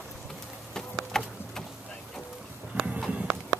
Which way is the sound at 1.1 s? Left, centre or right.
Centre.